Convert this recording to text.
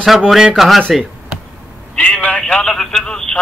साहब बोल रहे हैं, कहाँ से? जी, मैं शाह।